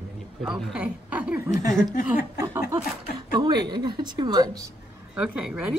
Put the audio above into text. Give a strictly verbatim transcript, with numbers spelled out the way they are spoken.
And you put it on. Okay. Oh wait, I got too much. Okay, ready?